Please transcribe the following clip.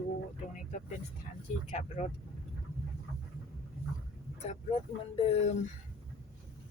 ตรงนี้ก็เป็นสถานที่ขับรถ กลับรถเหมือนเดิม